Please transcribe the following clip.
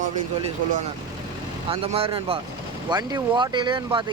அப்படின்னு சொல்லி சொல்லுவாங்க. அந்த மாதிரி நண்பா வண்டி ஓட்டையிலேன்னு.